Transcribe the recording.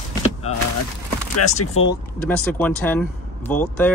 Domestic 110 volt there.